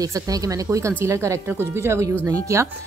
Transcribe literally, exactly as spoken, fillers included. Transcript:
देख सकते हैं कि मैंने कोई कंसीलर करेक्टर कुछ भी जो है वो यूज़ नहीं किया।